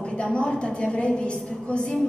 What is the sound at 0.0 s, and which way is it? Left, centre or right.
A woman's voice, centre.